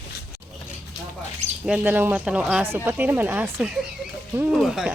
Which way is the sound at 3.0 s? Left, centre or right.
Right.